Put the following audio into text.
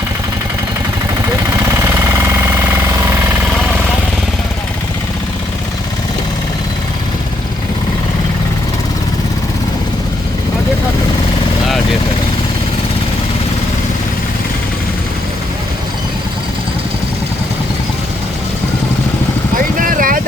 આ દેખાશે. હા, દેખાય. અહીંના રાજા.